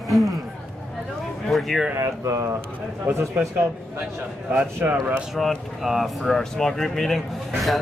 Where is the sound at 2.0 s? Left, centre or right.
Right.